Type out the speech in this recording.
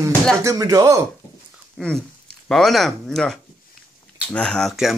कति मिठो हो। भावना ल। आहा, क्या।